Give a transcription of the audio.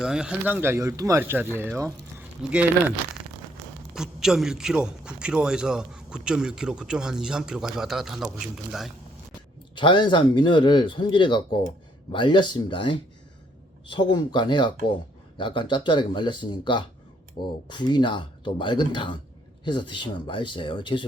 한 상자 12마리짜리예요. 무게는 9.1kg, 9kg에서 9.1kg, 9.2, 3kg까지 왔다 갔다 한다고 보시면 됩니다. 자연산 민어를 손질해 갖고 말렸습니다. 소금간 해 갖고 약간 짭짤하게 말렸으니까 구이나 또 맑은탕 해서 드시면 맛있어요. 채소.